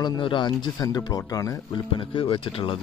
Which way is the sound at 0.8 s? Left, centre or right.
Left.